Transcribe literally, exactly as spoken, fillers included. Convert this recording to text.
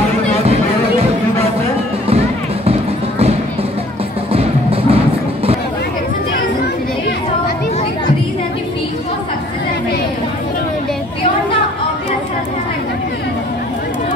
It's a day, day of victories and defeats, for success and failure. Beyond the obvious health and activities.